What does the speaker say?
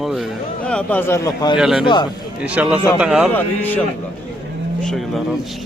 Oluyor ya. Ha, pazarlık payımız var. Gelen var. İnşallah satan abi. Var inşallah. Bu şekilde arkadaşlar.